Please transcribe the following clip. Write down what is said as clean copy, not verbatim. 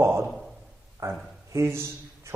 God and His